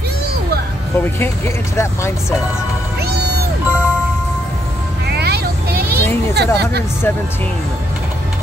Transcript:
But we can't get into that mindset. All right, okay. Dang, it's at 117.